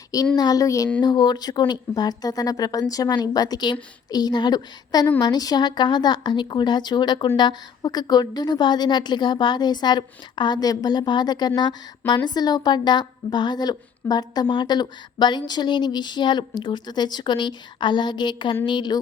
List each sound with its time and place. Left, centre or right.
0.3 s speech: left
1.0 s speech: left